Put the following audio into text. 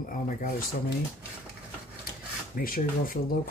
Oh my God, there's so many. Make sure you go for the low.